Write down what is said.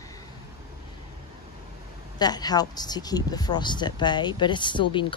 That helped to keep the frost at bay, but it's still been